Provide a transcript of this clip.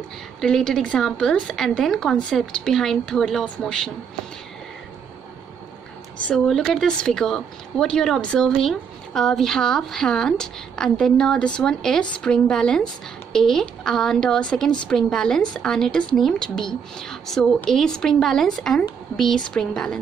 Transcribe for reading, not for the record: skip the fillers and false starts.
related examples, and then concept behind third law of motion. So look at this figure. What you are observing, we have hand, and then this one is spring balance A, and second spring balance, and it is named B. So A spring balance and B spring balance.